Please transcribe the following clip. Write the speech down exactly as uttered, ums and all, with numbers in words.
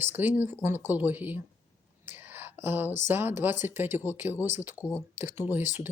Скринінг в онкології. За двадцять п'ять років розвитку технологій судинного.